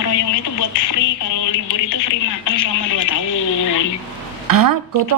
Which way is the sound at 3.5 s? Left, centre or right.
Left.